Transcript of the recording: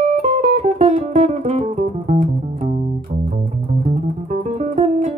(no speech)